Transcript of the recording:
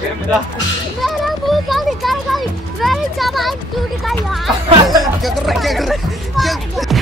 मेरा मुंह से निकल गई, मेरी जबान टूट गई यार। क्या कर रहा है, क्या कर रहा है?